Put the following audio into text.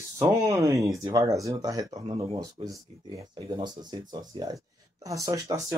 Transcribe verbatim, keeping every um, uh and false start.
Devagarzinho tá retornando algumas coisas que tem saído das nossas redes sociais. Tava só estacionando.